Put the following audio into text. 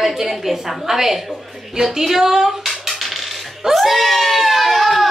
A ver quién empieza. A ver, yo tiro. ¡Sí!